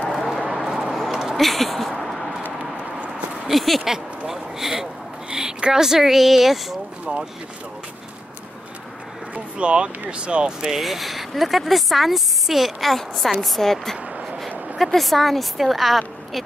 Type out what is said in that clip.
Yeah. Groceries. Don't vlog yourself. Don't vlog yourself, eh? Look at the sunset. Sunset. Look at the sun is still up. It's